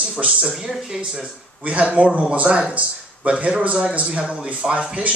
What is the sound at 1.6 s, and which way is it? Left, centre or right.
Speech, right.